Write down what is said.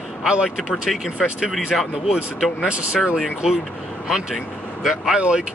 I like to partake in festivities out in the woods that don't necessarily include hunting that I like.